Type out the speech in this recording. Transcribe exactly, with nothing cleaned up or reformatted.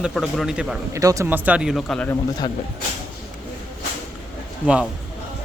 প্রোডাক্টগুলো নিতে পারবেন। এটা হচ্ছে মাস্টার্ড ইয়েলো কালারের মধ্যে থাকবে। ওয়াও।